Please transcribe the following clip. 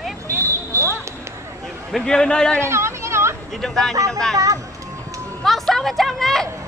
Bên kia, bên đây đây. Nhìn trong tay, nhìn trong tay. Vào sâu bên trong đi.